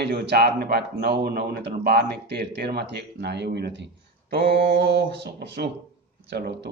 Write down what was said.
જો 4 ને 5 9, 9 ને 3 12 ને 1 13, 13માંથી 1, ના એવું નથી. તો શું કરશું? ચલો તો.